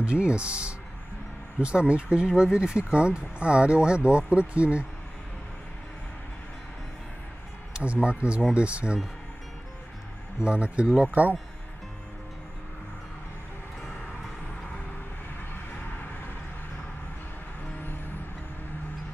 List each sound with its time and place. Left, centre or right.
0.0 s speech: right
7.7 s speech: right
10.4 s speech: right